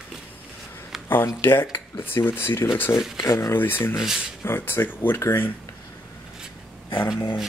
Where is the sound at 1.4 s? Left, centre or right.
Left.